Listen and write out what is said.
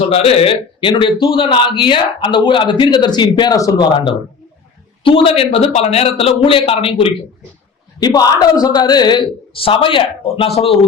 சொல்றாரு, என்னுடைய தூதனாகிய அந்த தீர்க்கதரிசியின் பேரை சொல்வார் ஆண்டவர். தூதன் என்பது பல நேரத்துல ஊழியக்காரனையும் குறிக்கும். இப்ப ஆண்டவர் சொல்றாரு, சபைய நான் சொல்றது ஒரு